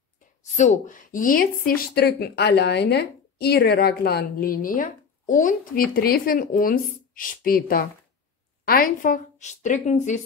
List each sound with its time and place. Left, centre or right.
0.4 s a woman's voice: left